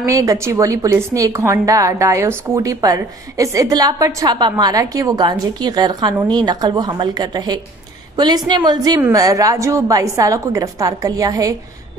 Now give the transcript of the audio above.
में गच्चीबौली पुलिस ने एक होंडा डायो स्कूटी पर इस इतला पर छापा मारा कि वो गांजे की गैर कानूनी नकल व हमल कर रहे। पुलिस ने मुलजिम राजू बाईसाला को गिरफ्तार कर लिया है।